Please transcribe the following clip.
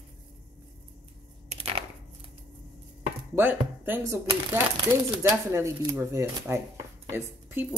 But things will definitely be revealed. Like, if people